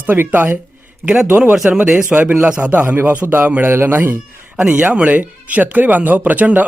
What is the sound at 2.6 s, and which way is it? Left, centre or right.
Speech, right.